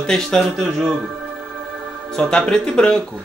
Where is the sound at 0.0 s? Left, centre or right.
Centre.